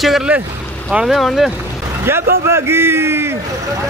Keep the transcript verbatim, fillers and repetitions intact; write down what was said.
पीछे कर ले, आने दे आने दे। जय बाबा की।